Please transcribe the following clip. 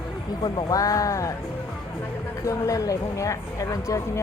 มีคนบอกว่า เครื่องเล่นอะไรพวกเนี้ย adventure ที่เนี้ย